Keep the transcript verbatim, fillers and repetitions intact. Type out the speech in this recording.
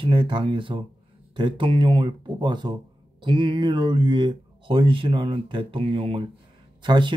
당에서 대통령을 뽑아서 국민을 위해 헌신하는 대통령을 자신.